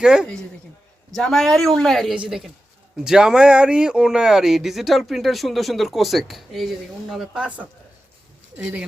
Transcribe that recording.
এই যে দেখেন, জামায়ারি ওন্নায়ারি, এই যে দেখেন। জামায়ারি ওনায়ারি, ডিজিটাল প্রিন্টের সুন্দর সুন্দর কোসেক। এই যে দেখেন, অন্য হবে 5 হাত। এই দেখেন।